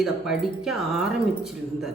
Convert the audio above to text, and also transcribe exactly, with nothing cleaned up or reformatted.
இதை படிக்க ஆரம்பிச்சிருந்த.